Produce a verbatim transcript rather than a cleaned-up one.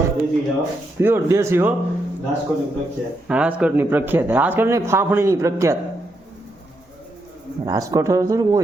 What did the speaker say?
દેશી જાઓ. પ્યોર દેશી હો. રાજકોટની પ્રખ્યાત. રાજકોટની પ્રખ્યાત, રાજકોટની ફાફણીની પ્રખ્યાત. રાજકોટ થોડુંક હોય.